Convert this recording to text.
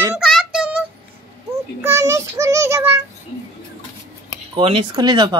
কোন স্কুলে যাবা? কোন স্কুলে যাবা?